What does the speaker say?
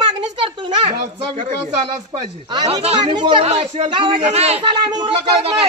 मागणीच करतोय ना. गावचा विकास झालाच पाहिजे. आम्ही बी मागणीच करतोय. गावाच्या विकासाला आम्ही विरोध करत नाही.